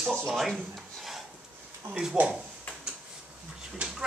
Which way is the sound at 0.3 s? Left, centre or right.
Centre.